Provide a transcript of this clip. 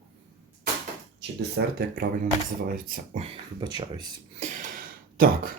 Чи десерти, як правильно називаються. Ой, вибачаюсь. Так.